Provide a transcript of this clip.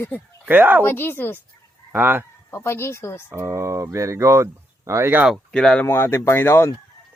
Kaya, Papa Jesus. Ha? Papa Jesus. Oh, very good. Oh, ikaw, kilala mo ang ating Panginoon?